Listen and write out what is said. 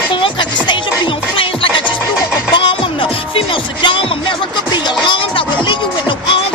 Form, 'cause the stage will be on flames like I just blew up a bomb. I'm the female Saddam, America be alarmed. I will leave you with no arms.